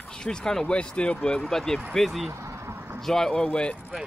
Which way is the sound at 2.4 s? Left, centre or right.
Right.